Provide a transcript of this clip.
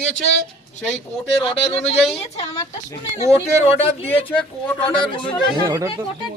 দিয়েছে, সেই কোর্টের অর্ডার অনুযায়ী, কোর্টের অর্ডার দিয়েছে, কোর্ট অর্ডার অনুযায়ী।